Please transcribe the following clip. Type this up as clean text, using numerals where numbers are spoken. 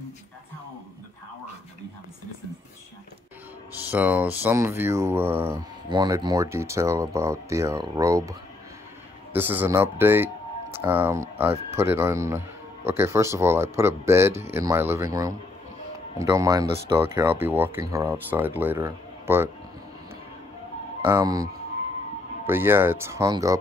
That's how the power that we have as citizens to check. So some of you wanted more detail about the robe. This is an update. I've put it on. Okay, first of all, I put a bed in my living room. And don't mind this dog here. I'll be walking her outside later. But yeah, it's hung up.